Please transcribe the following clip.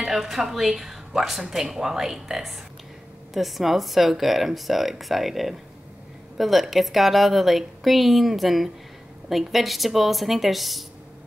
I'll probably watch something while I eat this. This smells so good. I'm so excited. But look, it's got all the like greens and like vegetables. I think there's